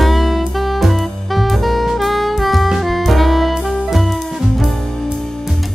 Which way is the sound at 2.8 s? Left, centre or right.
Centre.